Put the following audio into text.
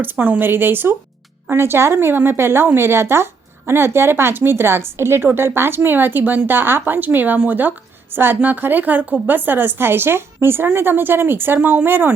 પણ ઉમેરી દઈશું. અને ચાર મેવા મેં પહેલાં ઉમેર્યા હતા અને અત્યારે પાંચમી દ્રાક્ષ, એટલે ટોટલ પાંચ મેવાથી બનતા આ પંચમેવા મોદક સ્વાદમાં ખરેખર ખૂબ જ સરસ થાય છે. મિશ્રણને તમે જ્યારે મિક્સરમાં ઉમેરો.